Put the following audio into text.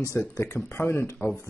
That the component of